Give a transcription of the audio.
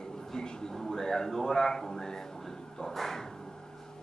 Difficili, dure allora come tutt'oggi.